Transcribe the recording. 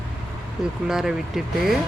இதுக்குள்ளார விட்டுட்டு.